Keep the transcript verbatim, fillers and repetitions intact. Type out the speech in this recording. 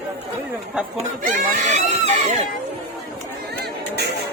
Phone.